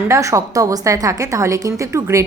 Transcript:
শক্ত অবস্থায় থাকে তাহলে কিন্তু একটু গ্রেট।